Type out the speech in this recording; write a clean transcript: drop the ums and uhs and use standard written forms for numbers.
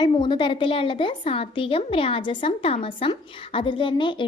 മൂന്ന് തരത്തിലുള്ളത് സാത്വികം, രാജസം, താമസം. അതിൽ തന്നെ.